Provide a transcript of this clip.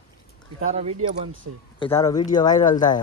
તારો વિડીયો બનશે. એ તારો વિડીયો વાયરલ થાય.